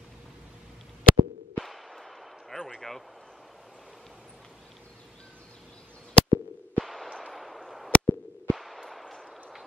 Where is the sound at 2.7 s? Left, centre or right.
Centre.